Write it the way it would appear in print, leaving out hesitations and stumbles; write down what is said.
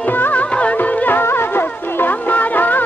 रसिया।